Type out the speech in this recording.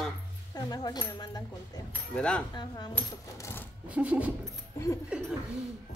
Pero mejor si me mandan conteo. ¿Verdad? Ajá, mucho conteo.